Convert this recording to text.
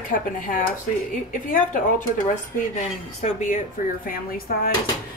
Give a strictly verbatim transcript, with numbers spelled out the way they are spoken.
A cup and a half. So if you have to alter the recipe, then so be it for your family size.